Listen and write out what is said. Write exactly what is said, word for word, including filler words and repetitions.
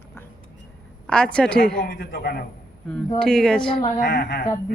আচ্ছা ঠিক অমিতের দোকানে। ঠিক আছে। হ্যাঁ হ্যাঁ।